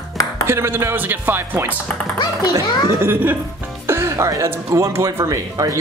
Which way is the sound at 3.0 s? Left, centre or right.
Right.